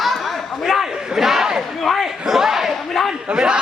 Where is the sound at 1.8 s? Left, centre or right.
Centre.